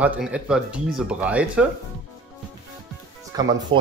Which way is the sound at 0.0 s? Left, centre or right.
Centre.